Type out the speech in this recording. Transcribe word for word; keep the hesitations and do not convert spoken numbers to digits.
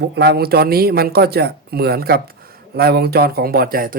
ลายวงจรนี้มันก็จะเหมือนกับลายวงจรของบอร์ดใหญ่ตัว